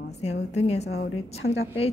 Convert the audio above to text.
새우 등에서 우리 창자 빼.